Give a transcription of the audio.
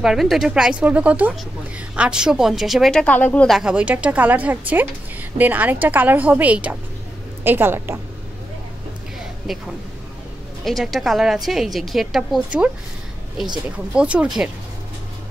পারবেন। তো এটার প্রাইস পড়বে কত? 850। এবার এটা কালারগুলো দেখাবো। এটা একটা কালার থাকছে, দেন আরেকটা কালার হবে এইটা, এই কালারটা দেখুন, এইটা একটা কালার আছে। এই যে ঘেরটা প্রচুর, এই যে দেখুন প্রচুর ঘের।